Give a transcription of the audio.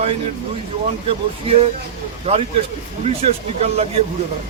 বাহিনীর দুই জওয়ানকে বসিয়ে গাড়িতে পুলিশের স্টিকার লাগিয়ে ঘুরে বেড়াচ্ছে।